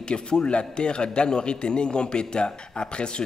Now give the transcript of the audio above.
Qui foule la terre d'Anorite Nengompeta. Après ce